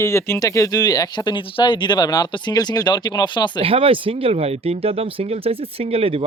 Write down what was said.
এই যে তিনটা কেউ যদি একসাথে নিতে চাই দিতে পারবেন, আর তো সিঙ্গেল সিঙ্গেল দেওয়ার কি কোনো অপশন আছে? হ্যাঁ ভাই, সিঙ্গেল ভাই, তিনটার দাম সিঙ্গেল চাইছে, সিঙ্গেলে দিব।